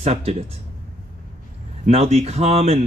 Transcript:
Accepted it. Now the common